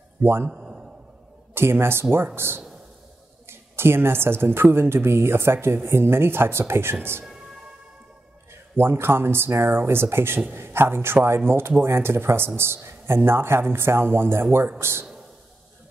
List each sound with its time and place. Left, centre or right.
0.2 s a man's voice: right
0.5 s a sound: centre
1.5 s a woman's voice: right
8.7 s a woman's voice: right